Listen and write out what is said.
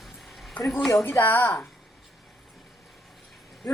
그리고 여기다.